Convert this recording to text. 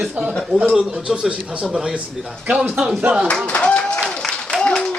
오늘은 어쩔 수 없이 다시 한번 하겠습니다. 감사합니다.